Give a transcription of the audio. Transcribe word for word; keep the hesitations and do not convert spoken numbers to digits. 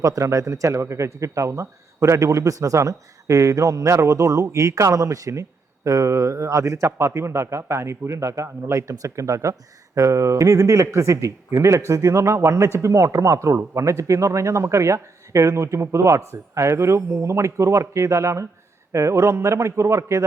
പത്ത് രണ്ടായിരത്തിന് ചിലവൊക്കെ കഴിച്ച് കിട്ടാവുന്ന ഒരു അടിപൊളി ബിസിനസ്സാണ്. ഇതിന് ഒന്നേ അറുപതുള്ളൂ ഈ കാണുന്ന മെഷീന്. അതിൽ ചപ്പാത്തിയും ഉണ്ടാക്കുക, പാനിപൂരി ഉണ്ടാക്കുക, അങ്ങനെയുള്ള ഐറ്റംസ് ഒക്കെ ഉണ്ടാക്കുക. ഏഹ് ഇനി ഇതിന്റെ ഇലക്ട്രിസിറ്റി ഇതിന്റെ ഇലക്ട്രിസിറ്റി എന്ന് പറഞ്ഞാൽ one H P motor മാത്രമേ ഉള്ളൂ. One H P എന്ന് പറഞ്ഞു കഴിഞ്ഞാൽ നമുക്കറിയാം എഴുന്നൂറ്റി മുപ്പത് വാട്ട്സ്. അതായത് ഒരു മൂന്ന് മണിക്കൂർ വർക്ക് ചെയ്താലാണ്, ഏഹ് ഒരു ഒന്നര മണിക്കൂർ വർക്ക് ചെയ്താൽ.